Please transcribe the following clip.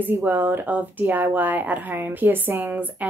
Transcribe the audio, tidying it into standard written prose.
World of DIY at home piercings.